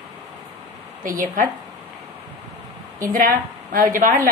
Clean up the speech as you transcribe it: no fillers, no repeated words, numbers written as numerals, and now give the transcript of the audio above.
तो ये खत इंदिरा जवाहरलाल।